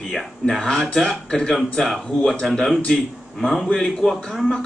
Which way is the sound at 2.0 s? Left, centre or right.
Centre.